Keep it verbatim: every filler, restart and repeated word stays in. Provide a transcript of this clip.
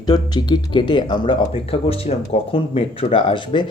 মেট্রোর টিকিট কেটে আমরা অপেক্ষা করছিলাম কখন মেট্রোটা আসবে।